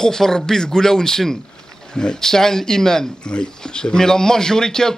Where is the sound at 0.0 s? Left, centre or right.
Centre.